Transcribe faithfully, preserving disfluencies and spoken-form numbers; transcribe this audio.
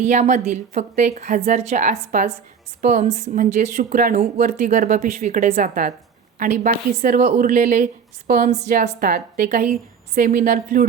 यामधील फक्त एक हजारच्या आसपास स्पर्म्स म्हणजे शुक्राणू वरती गर्भपिशवीकडे जातात आणि बाकी सर्व उरलेले स्पर्म्स जे असतात ते काही सेमिनल फ्लूड.